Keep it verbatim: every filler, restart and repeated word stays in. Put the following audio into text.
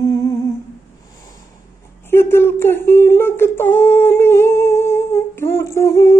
ये दिल कहीं लगता नहीं, क्या कहूँ।